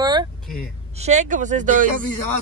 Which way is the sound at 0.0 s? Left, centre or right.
Centre.